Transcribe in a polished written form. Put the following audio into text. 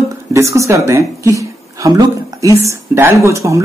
discuss करते हैं कि हम लोग इस डायल गेज को हम